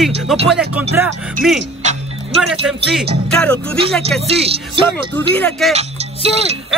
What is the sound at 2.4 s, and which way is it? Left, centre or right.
Speech, centre.